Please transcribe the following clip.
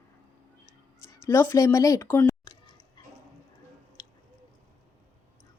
Low ಫ್ಲೇಮಲ್ಲೇ ಇಟ್ಕೊಂಡು.